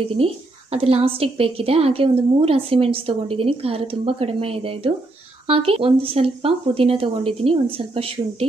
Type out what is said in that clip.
ಅದು ಲಾಸ್ಟಿಗೆ ಬೇಕಿದೆ. ಹಾಗೆ ಒಂದು 3 ಹಸಿಮೆಣಸು ತೊಗೊಂಡಿದ್ದೀನಿ, ಖಾರ ತುಂಬ ಕಡಿಮೆ ಇದೆ ಇದು. ಹಾಗೆ ಒಂದು ಸ್ವಲ್ಪ ಪುದೀನ ತೊಗೊಂಡಿದ್ದೀನಿ, ಒಂದು ಸ್ವಲ್ಪ ಶುಂಠಿ.